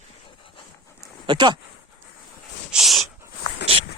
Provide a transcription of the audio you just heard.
Aka.